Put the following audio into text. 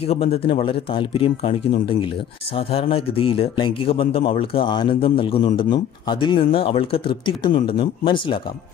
ബന്ധത്തിന് വളരെ താല്പര്യം കാണിക്കുന്നുണ്ടെങ്കിൽ സാധാരണഗതിയിൽ ലൈംഗിക ബന്ധം അവൾക്ക് ആനന്ദം നൽകുന്നുണ്ടെന്നും അതിൽ നിന്ന് അവൾക്ക് തൃപ്തി കിട്ടുന്നുണ്ടെന്നും മനസ്സിലാക്കാം.